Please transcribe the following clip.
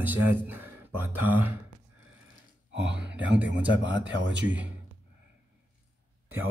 现在把它，2点，我们再把它调回去，调。